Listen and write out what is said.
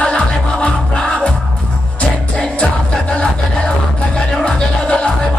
Tick, tick, tock,